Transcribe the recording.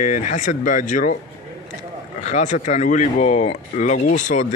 Xasad baa jiro, khaasatan welibo laguu soo.